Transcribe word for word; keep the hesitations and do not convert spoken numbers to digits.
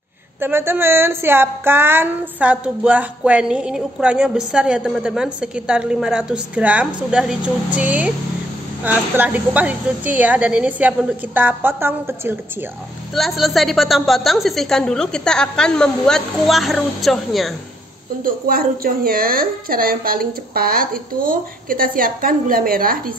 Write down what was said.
Teman-teman, siapkan satu buah kueni. Ini ukurannya besar ya teman-teman, sekitar lima ratus gram. Sudah dicuci, setelah dikupas dicuci ya. Dan ini siap untuk kita potong kecil-kecil. Setelah selesai dipotong-potong, sisihkan dulu. Kita akan membuat kuah rucohnya. Untuk kuah rucohnya, cara yang paling cepat itu kita siapkan gula merah. Di